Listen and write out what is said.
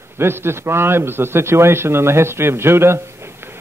This describes the situation in the history of Judah.